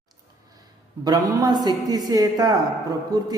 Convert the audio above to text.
బ్రహ్మ శక్తి చేత ప్రకృతి.